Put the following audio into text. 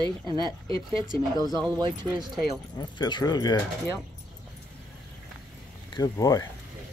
And that it fits him. It goes all the way to his tail. That fits real good. Yep. Good boy.